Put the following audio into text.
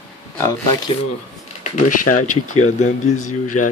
Ela tá aqui no chat aqui, ó, dando bizil já.